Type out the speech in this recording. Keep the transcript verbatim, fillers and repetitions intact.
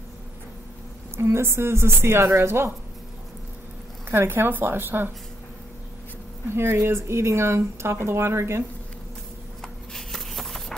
And this is a sea otter as well. Kind of camouflaged, huh? Here he is eating on top of the water again.